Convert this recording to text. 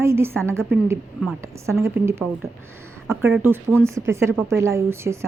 ఇది శనగపిండి మాట, శనగపిండి పౌడర్. అక్కడ 2 స్పూన్స్ పెసరపప్పు ఎలా యూస్ చేసాము.